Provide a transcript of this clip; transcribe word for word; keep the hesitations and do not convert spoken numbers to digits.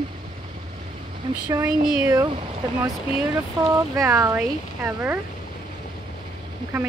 I'm showing you the most beautiful valley ever. I'm coming.